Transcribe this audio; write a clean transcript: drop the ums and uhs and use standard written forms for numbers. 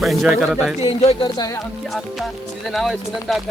Enjoy करत आहे. Enjoy करत आहे आमची अक्का, तिचं नाव आहे सुनंदा.